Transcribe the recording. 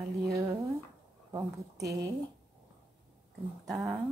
Halia, bawang putih, kentang.